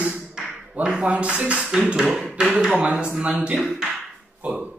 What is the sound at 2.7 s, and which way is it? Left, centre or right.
Speech, right.